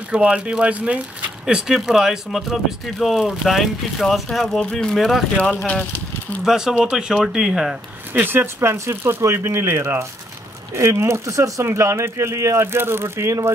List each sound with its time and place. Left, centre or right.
0.1 s speech: centre
1.4 s speech: centre
6.4 s speech: centre
8.1 s speech: right